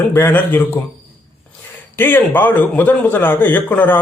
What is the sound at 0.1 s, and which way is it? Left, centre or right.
Speech, left.